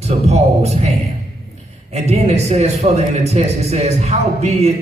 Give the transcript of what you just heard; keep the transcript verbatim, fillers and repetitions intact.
to Paul's hand. And then it says further in the text, it says, howbeit.